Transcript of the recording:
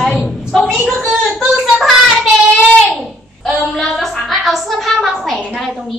ตรงนี้ก็คือตู้เสื้อผ้านั่นเอง เราจะสามารถเอาเสื้อผ้ามาแขวนอะไรตรงนี้